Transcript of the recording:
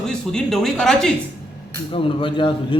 सगळी सुदीन ढवळीकराचीच. तुमकां म्हणपाचें आहा, सुदीन.